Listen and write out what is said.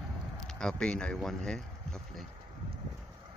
Albino one here, lovely.